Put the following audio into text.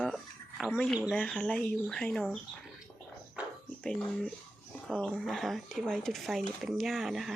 เอาไม่อยู่นะคะ ไล่ยุงให้น้อง เป็นกองนะคะ ที่ไว้จุดไฟนี่เป็นหญ้านะคะ